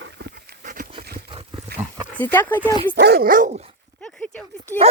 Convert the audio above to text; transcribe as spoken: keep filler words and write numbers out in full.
Ты так хотел быстрее? Так хотел быстрее.